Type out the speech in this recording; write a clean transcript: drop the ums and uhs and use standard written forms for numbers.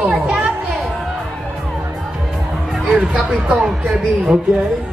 Your captain. El Capitan Kevin. Okay.